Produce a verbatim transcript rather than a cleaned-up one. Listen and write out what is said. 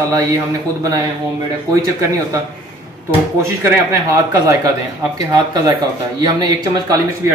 ये हमने खुद बनाए हैं, होम मेड है, कोई चक्कर नहीं होता। तो कोशिश करें अपने हाथ का जायका दें, आपके हाथ का जायका होता है। ये हमने एक चम्मच काली मिर्च भी।